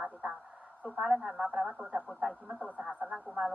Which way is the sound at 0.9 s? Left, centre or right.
Centre.